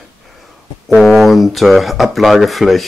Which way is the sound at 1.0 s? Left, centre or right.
Centre.